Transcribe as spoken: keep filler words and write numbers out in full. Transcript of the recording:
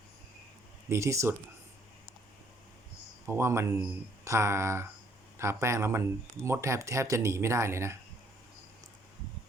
ดีที่สุด เพราะว่ามันทา ทาแป้งแล้วมันมดแทบแทบจะหนีไม่ได้เลยนะ